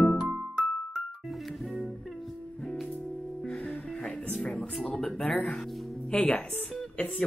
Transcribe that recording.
Alright, this frame looks a little bit better. Hey guys, it's your